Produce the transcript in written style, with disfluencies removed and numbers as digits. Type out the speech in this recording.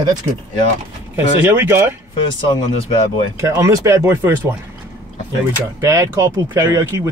That's good. Yeah. Okay, so here we go. First song on this bad boy. Okay, on this bad boy, first one. Here we go. Bad Carpool Karaoke with